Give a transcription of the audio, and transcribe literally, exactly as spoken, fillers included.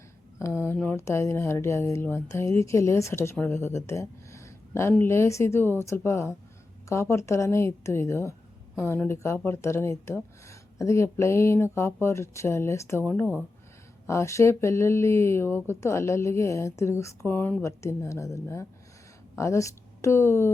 ನೋಡ್ತಾ ಇದ್ದೀನಿ ಹರಡಿ ಆಗಿಲ್ವ ಅಂತ. ಇದಕ್ಕೆ ಲೇಸ್ ಅಟ್ಯಾಚ್ ಮಾಡಬೇಕಾಗುತ್ತೆ. ನಾನು ಲೇಸ್ ಇದು ಸ್ವಲ್ಪ ಕಾಪರ್ ಥರನೇ ಇತ್ತು ಇದು. ನೋಡಿ, ಕಾಪರ್ ಥರನೇ ಇತ್ತು. ಅದಕ್ಕೆ ಪ್ಲೈನ್ ಕಾಪರ್ ಚ ಲೇಸ್ ತೊಗೊಂಡು ಆ ಶೇಪ್ ಎಲ್ಲೆಲ್ಲಿ ಹೋಗುತ್ತೋ ಅಲ್ಲಲ್ಲಿಗೆ ತಿರುಗಿಸ್ಕೊಂಡು ಬರ್ತೀನಿ ನಾನು ಅದನ್ನು ಆದಷ್ಟು.